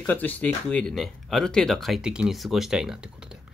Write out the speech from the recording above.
活していく上でね、ある程度は快適に過ごしたいなってことで。